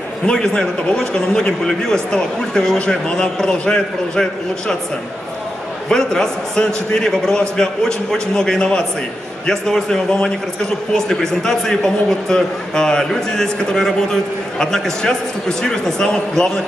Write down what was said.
Многие знают эту оболочку, она многим полюбилась, стала культовой уже, но она продолжает улучшаться. В этот раз Sense 4 вобрала в себя очень-очень много инноваций. Я с удовольствием вам о них расскажу после презентации, помогут люди здесь, которые работают. Однако сейчас сфокусируюсь на самых главных.